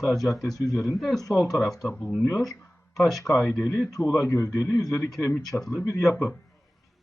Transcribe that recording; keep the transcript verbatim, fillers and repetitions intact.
Caddesi üzerinde sol tarafta bulunuyor. Taş kaideli, tuğla gövdeli, üzeri kiremit çatılı bir yapı.